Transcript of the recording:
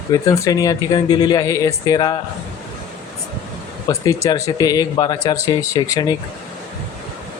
वेतन श्रेणी या ठिकाणी दिलेली आहे S13 35,400 ते 1,12,400. शैक्षणिक.